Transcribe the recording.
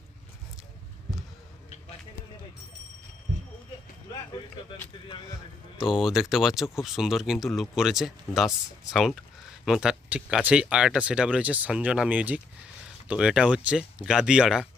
তো দেখতে পাচ্ছ খুব সুন্দর কিন্তু লুক করেছে দাস সাউন্ড। এবং তার ঠিক কাছেই আর একটা সেট রয়েছে সঞ্জনা মিউজিক। তো এটা হচ্ছে গাদিয়াড়া।